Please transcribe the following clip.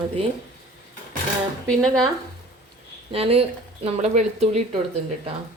മതി. പിന്നെ ഇതാ ഞാൻ നമ്മുടെ വെളുത്തുള്ളി ഇട്ട് കൊടുത്തിട്ടുണ്ട് കേട്ടോ.